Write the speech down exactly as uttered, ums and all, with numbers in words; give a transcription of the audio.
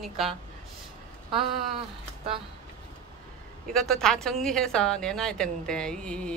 그러니까 아, 나 이것도 다 정리해서 내놔야 되는데 이.